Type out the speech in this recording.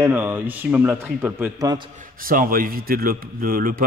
Ici, même la tripe, elle peut être peinte. Ça, on va éviter de le peindre.